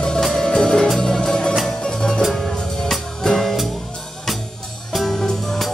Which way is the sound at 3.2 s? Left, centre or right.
Centre.